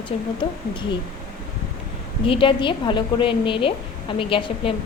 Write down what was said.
মতো ঘি। ঘিটা দিয়ে ভালো করে নেড়ে আমি গ্যাসের ফ্লেমটা